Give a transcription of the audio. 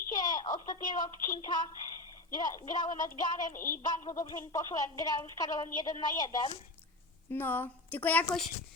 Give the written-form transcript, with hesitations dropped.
Ostatniego odcinka grałem Edgarem i bardzo dobrze mi poszło, jak grałem z Karolem 1 na 1. No, tylko jakoś.